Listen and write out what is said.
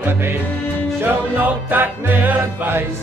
She'll no tak nae advice.